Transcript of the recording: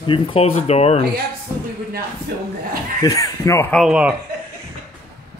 You can close the door. And I absolutely would not film that. No, I'll.